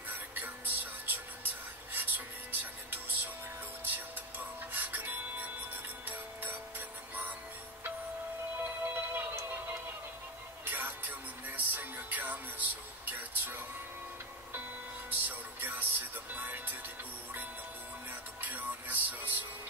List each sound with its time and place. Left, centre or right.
0.3 s music: right
8.8 s music: right
10.6 s music: right
15.0 s music: right
18.4 s music: right